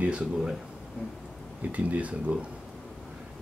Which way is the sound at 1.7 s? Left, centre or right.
Right.